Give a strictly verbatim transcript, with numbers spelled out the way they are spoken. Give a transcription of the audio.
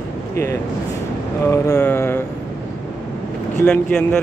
ये है। और किलन के अंदर।